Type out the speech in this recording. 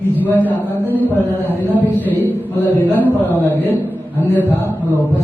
की जीवाच्या आकांताने पळणाऱ्या हरिणापेक्षाही मला वेगाने पळावं लागेल, अन्यथा मला उपाशी.